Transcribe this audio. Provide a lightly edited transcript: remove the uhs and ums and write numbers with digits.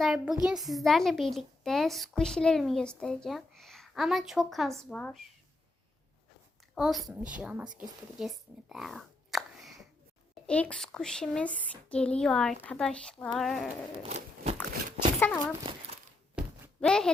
Bugün sizlerle birlikte squishy'lerimi göstereceğim. Ama çok az var. Olsun, bir şey olmaz, göstereceğiz yine de. İlk squishy'miz geliyor arkadaşlar. Çıksana lan. Ve